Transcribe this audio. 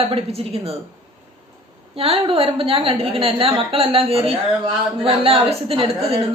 പഠിപ്പിച്ചിരിക്കുന്നത്. ഞാനിവിടെ വരുമ്പോൾ ഞാൻ കണ്ടിരിക്കണ എല്ലാ മക്കളെല്ലാം കയറി എല്ലാ ആവശ്യത്തിന് എടുത്ത് തിന്നുന്നു.